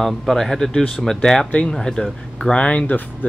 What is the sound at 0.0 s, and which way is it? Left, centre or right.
Speech, centre.